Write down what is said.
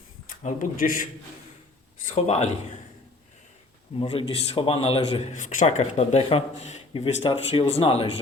Albo gdzieś schowali. Może gdzieś schowana leży w krzakach ta decha i wystarczy ją znaleźć.